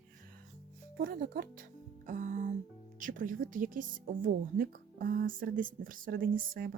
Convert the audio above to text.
Порада карт, чи проявити якийсь вогник всередині себе.